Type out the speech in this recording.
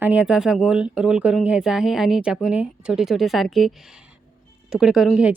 आणि याचा असा गोल रोल करून घ्यायचा आहे आणि चाकूने छोटे छोटे सारखे तुकडे करून घ्यायचे.